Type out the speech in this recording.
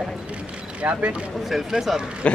यहाँ पे सेल्फलेस आदमी।